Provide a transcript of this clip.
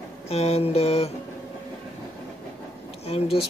And I'm just